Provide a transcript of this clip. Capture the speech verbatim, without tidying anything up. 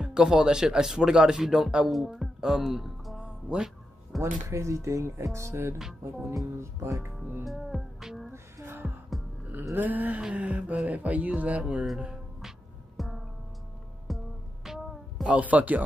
Go follow that shit. I swear to God, if you don't, I will, um, what? One crazy thing X said, like when he was black. Nah, but if I use that word, I'll fuck you.